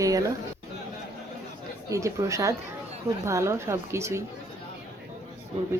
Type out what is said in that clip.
গেল। এই যে প্রসাদ, খুব ভালো সব কিছুই। উর্মি।